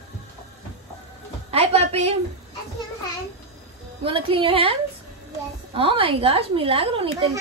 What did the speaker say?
Hi, papi. I clean my hands. You want to clean your hands? Yes. Oh my gosh, milagro, ni te